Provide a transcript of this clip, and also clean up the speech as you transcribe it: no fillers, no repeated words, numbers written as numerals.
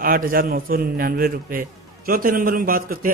8,999 रुपये। चौथे नंबर में बात करते हैं।